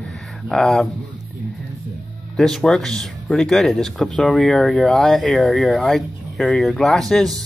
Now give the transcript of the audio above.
This works really good. It just clips over your glasses.